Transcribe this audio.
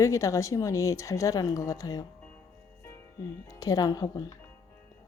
여기다가 심으니 잘 자라는 것 같아요. 계란 화분.